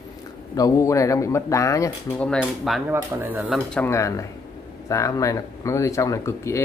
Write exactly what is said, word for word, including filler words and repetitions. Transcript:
Đầu bu con này đang bị mất đá nhá, nhưng hôm nay bán cho bác con này là năm trăm ngàn này. Giá hôm nay là mấy con dây trong này cực kỳ êm.